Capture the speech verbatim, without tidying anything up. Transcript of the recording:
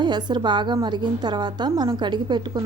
ఎసరు బాగా మరిగిన తర్వాత మనం కడిగి పెట్టుకున్న.